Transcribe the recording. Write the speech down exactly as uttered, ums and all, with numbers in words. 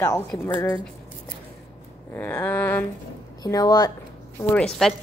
Got all get murdered. Um, you know what? We respect.